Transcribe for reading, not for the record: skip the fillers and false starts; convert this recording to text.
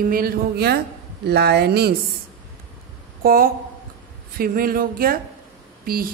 Female हो गया lioness. Kock female हो गया।